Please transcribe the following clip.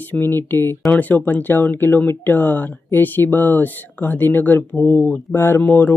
મિનિટે, 355 kilometre. AC bus Gandhinagar Bhuj. 12મો.